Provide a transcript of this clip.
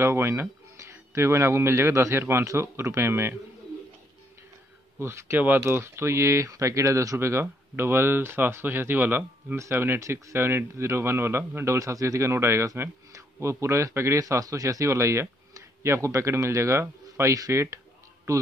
Coin है, तो ये कॉइन आपको मिल जाएगा 10,500 रुपये में। उसके बाद दोस्तों ये पैकेट है 10 रुपये का, 7786 वाला, इसमें 786 7801 वाला, 7786 का नोट आएगा इसमें। वो पूरा पैकेट ये 786 वाला ही है। ये आपको पैकेट मिल जाएगा 58।